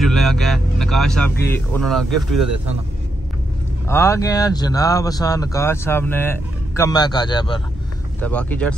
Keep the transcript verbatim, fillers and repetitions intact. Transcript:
जुलने अग्गें नकाश साहब की उन्होंने गिफ्ट भी देता ना। आ गए हैं जनाब असां नकाश साहब ने कम्मै काजै पर। ते बाकी जट।